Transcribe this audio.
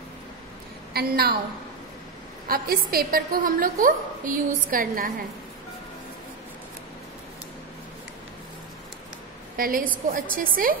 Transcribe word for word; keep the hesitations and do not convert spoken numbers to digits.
And now अब इस paper को हम लोग को यूज करना है। पहले इसको अच्छे से।